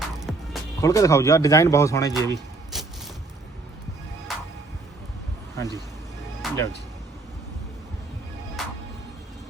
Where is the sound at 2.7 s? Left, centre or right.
Centre.